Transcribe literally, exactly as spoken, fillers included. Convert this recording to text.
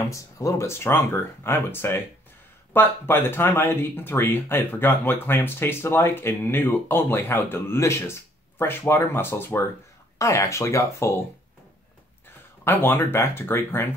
A little bit stronger, I would say. But by the time I had eaten three, I had forgotten what clams tasted like and knew only how delicious freshwater mussels were. I actually got full. I wandered back to Great Grandpa.